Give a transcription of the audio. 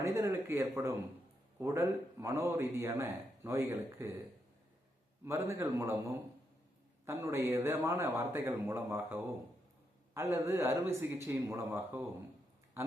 மனிதர்களுக்கு ஏற்படும் உடல் மனோரீதியான நோய்களுக்கு மருந்துகள் மூலமும் தன்னுடைய இதமான வார்த்தைகள் மூலமாகவும் அல்லது அறுவை சிகிச்சையின் மூலமாகவும்.